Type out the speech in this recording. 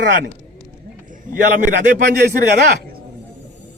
అని. ఇవాళ మీరు అదే పని చేసిరు కదా.